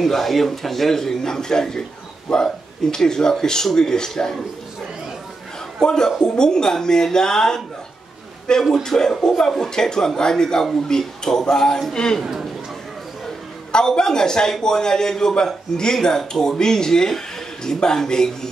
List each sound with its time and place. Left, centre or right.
0.0 s a man's voice: centre
5.8 s a man's voice: centre
12.2 s speech: centre
13.7 s a man's voice: centre